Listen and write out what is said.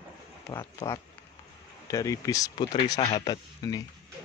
Plat-plat dari bis Putri Sahabat ini.